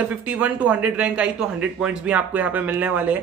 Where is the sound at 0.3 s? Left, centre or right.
Centre.